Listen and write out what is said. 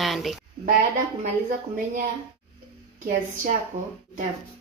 Baada ya kumaliza kumenya kiazi chako.